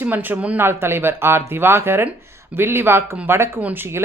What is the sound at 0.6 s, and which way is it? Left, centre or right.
Speech, right.